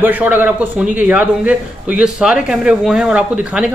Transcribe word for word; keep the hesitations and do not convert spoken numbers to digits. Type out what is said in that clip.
Shot अगर आपको सोनी के याद होंगे तो ये सारे कैमरे वो हैं। और आपको दिखाने का।